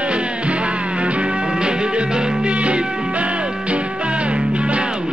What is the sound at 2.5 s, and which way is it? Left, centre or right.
Music, right.